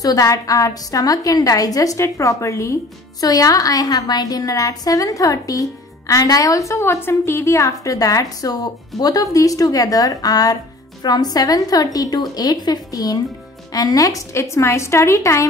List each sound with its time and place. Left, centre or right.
0.0 s a woman's voice: left
3.2 s a woman's voice: left